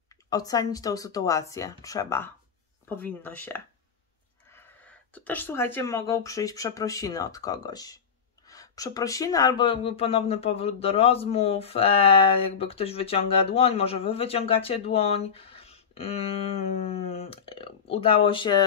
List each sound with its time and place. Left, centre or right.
0.3 s speech: centre